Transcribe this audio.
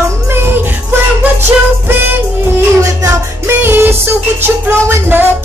Me? Where would you be without me? So what you blowing up?